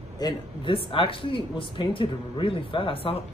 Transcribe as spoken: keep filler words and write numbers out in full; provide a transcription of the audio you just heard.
And this actually was painted really fast. How,